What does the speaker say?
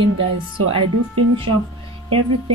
Guys, so I do finish off everything.